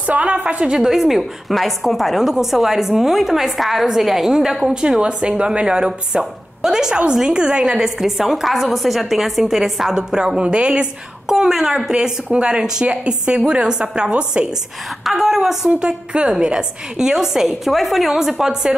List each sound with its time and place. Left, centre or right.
0.0 s a woman's voice: right
0.7 s a woman's voice: centre; by 10.9 s right
11.2 s a woman's voice: centre
15.0 s a woman's voice: centre